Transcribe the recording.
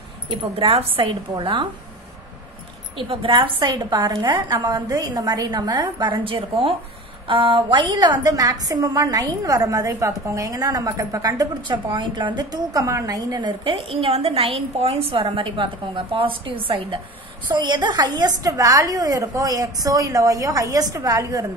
இப்போ graph side போகலாம். இப்போ கிராஃப் சைடு பாருங்க, நம்ம வந்து இந்த மாதிரி நம்ம வரைஞ்சிருக்கோம். ஒய்ல வந்து மேக்சிமமா 9 வர மாதிரி பார்த்துக்கோங்க. ஏன்னா நம்ம இப்போ கண்டுபிடிச்ச பாயிண்ட்ல வந்து 2, 9 இருக்கு. இங்க வந்து 9 பாயிண்ட்ஸ் வர மாதிரி பார்த்துக்கோங்க, positive side. So எது ஹையஸ்ட் வேல்யூ இருக்கோ, எக்ஸோ இல்லை ஒய்யோ ஹையஸ்ட் வேல்யூ இருந்தா.